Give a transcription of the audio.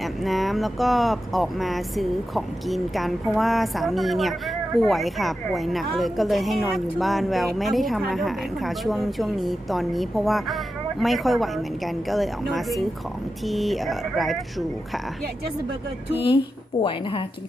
อาบน้ำแล้วก็ออกมาซื้อของกินกัน เพราะว่าสามีเนี่ยป่วยค่ะ ป่วยหนักเลยก็เลยให้นอนอยู่บ้านแววไม่ได้ทำอาหารค่ะ ช่วงนี้ตอนนี้เพราะว่า ไม่ค่อยไหวเหมือนกันก็เลยออกมาซื้อของที่drive thru ค่ะ Yeah, just the burger two. นี่ป่วยนะคะกิน